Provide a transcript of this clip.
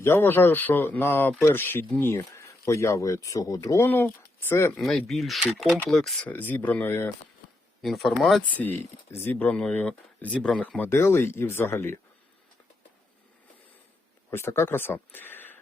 Я вважаю, що на перші дні появи цього дрону це найбільший комплекс зібраної інформації, зібраних моделей і взагалі. Ось така краса.